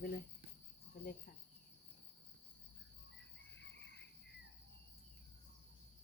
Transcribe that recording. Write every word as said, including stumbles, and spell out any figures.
ไปเลย ไปเลยค่ะ